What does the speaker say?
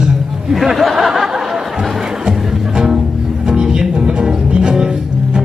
ครับ มีเพี้ยนผมก็นิ่งเพี้ยน